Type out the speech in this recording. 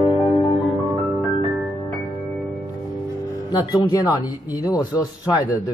那中间呢，你如果说 stride 对。